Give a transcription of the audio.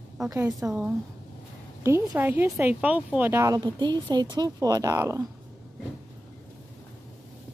Okay, so these right here say 4 for $1, but these say 2 for $1.